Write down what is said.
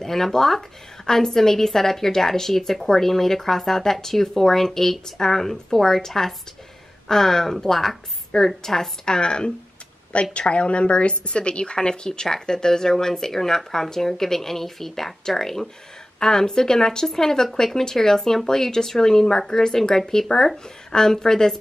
In a block. So maybe set up your data sheets accordingly to cross out that 2, 4, and 8 for test blocks or test like trial numbers, so that you kind of keep track that those are ones that you're not prompting or giving any feedback during. So again, that's just kind of a quick material sample. You just really need markers and grid paper for this.